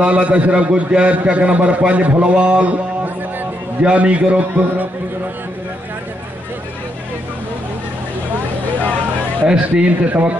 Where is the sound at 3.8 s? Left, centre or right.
Right.